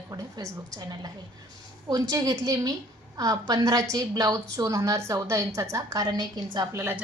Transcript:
पुढे Facebook channel आहे. उंची घेतली मी 15ची, ब्लाऊज शिवून होणार 14 इंचाचा, कारण 1 इंच आपल्याला.